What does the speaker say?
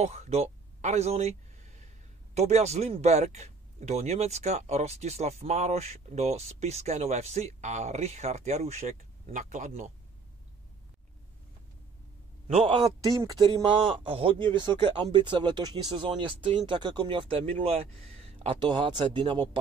Do Arizony, Tobias Lindberg do Německa, Rostislav Mároš do Spišské Nové Vsi a Richard Jarušek na Kladno. No a tým, který má hodně vysoké ambice v letošní sezóně, stejně tak jako měl v té minulé, a to HC Dynamo.